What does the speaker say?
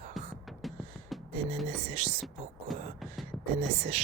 Ти не несеш спокою, ти несеш.